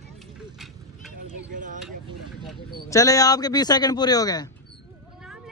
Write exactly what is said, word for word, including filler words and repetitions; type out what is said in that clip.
चले आपके बीस सेकंड पूरे हो गए।